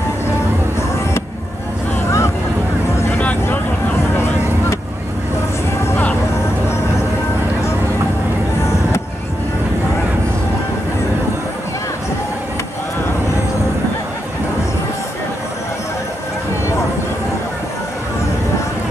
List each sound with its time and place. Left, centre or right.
2.0 s vehicle: left